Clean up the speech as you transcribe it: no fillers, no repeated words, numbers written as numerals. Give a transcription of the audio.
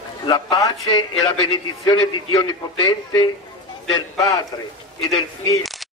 La pace e la benedizione di Dio Onnipotente, del Padre e del Figlio.